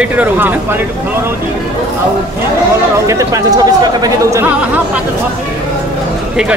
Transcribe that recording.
କ୍ୱାଲିଟିର ରହୁଛି ନା? କ୍ୱାଲିଟି ଭଲ ରହୁଛି ଆଉ ପିସ୍ ଭଲ ରହୁଛି। କେତେ, 5-6 ପିସ୍ ପାଖାପାଖି ଦେଉଛନ୍ତି? ହଁ, 5-6 ପିସ୍। ଠିକ୍ ଅଛି।